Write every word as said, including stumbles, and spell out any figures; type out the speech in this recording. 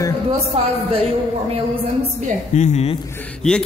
Duas fases, daí o a meia luz é no C B E. Uhum. E aqui